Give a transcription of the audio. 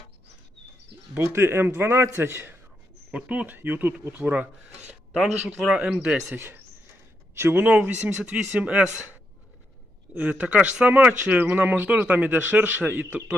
Болти М12, отут і отут отвора. Там же ж отвора М10. Чи воно в 88S така ж сама, чи вона може теж там іде ширше і.